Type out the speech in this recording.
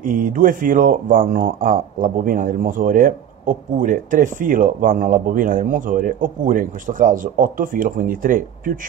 I due filo vanno alla bobina del motore, oppure 3 filo vanno alla bobina del motore, oppure in questo caso 8 filo, quindi 3 più